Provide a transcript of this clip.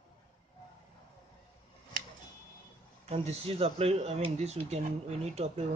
And this is apply, I mean this we need to apply.